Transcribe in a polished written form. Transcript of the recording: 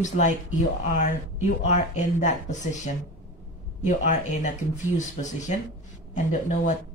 Like you are in that position. You are in a confused position and don't know what.